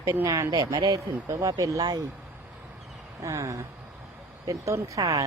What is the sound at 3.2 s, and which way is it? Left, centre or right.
Speech, right.